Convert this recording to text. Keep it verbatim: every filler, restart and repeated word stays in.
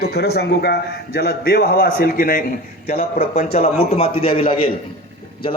तो खरं सांगू का, ज्याला देव हवा असेल की नाही, त्याला प्रपंचाला मूठ माती द्यावी लागेल. ज्याला.